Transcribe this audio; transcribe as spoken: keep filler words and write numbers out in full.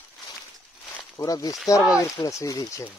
ପୁରା ବିସ୍ତାର ବାଗିର ପୁରା ଶୋଇ ଦେଇଛେ।